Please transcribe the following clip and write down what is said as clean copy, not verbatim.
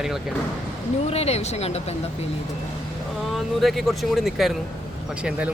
കാര്യങ്ങളൊക്കെയാണ്. നൂറയുടെ എവിഷൻ കണ്ടപ്പോൾ എന്താ ഫീൽ ചെയ്തത്? നൂറയ്ക്ക് കുറച്ചും കൂടി നിൽക്കായിരുന്നു, പക്ഷേ എന്തായാലും.